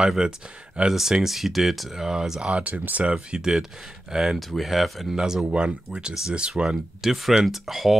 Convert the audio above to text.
Private, the things he did, the art himself he did. And we have another one, which is this one, different hall.